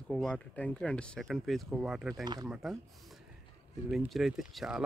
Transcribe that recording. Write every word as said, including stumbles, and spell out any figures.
Water tank and second ఫేజ్కు water tank అనమాట. ఇది venture అయితే చాలా.